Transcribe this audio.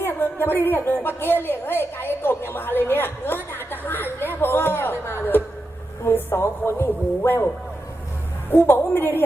รียกเลยยังไม่ได้เรียกเลย เมื่อกี้เรียกเฮ้ยไก่ไอ้กบเนี่ยมาเลยเนี่ย เงื้อด่าจะฆ่าอยู่แล้วพระองค์เรียกเลยมาเลย มึงสองคนนี่หูแว่ว กูบอกว่าไม่ได้เรียก